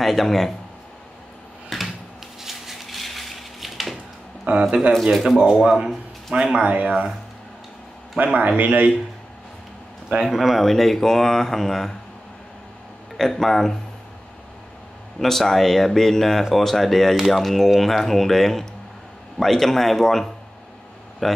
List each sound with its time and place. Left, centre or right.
0.0 s speech: centre
1.7 s a sound: centre
4.5 s speech: right
5.1 s speech: centre
5.6 s speech: centre
8.2 s speech: right
10.2 s speech: centre
13.2 s speech: centre
15.1 s speech: centre